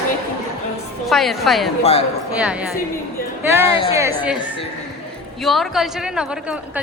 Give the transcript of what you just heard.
Fire, fire. Fire. Yeah. Yes. Your culture and our.